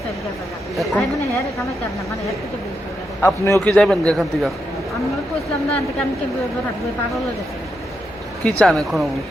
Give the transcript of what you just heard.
এখন মানে হ্যাঁ কামাই না, মানে এর থেকে বেশি। আপনিও কি যাবেন এখান থেকে? আমি কইছিলাম না, এখান থেকে আমি কেমন থাকবো, পাগল হয়ে গেছে। কি চান এখন আপনি?